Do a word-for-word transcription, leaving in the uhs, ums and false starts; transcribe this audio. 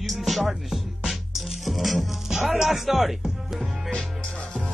You be starting this shit. How did I start it?